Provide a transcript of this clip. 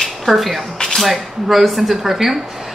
perfume, like rose scented perfume.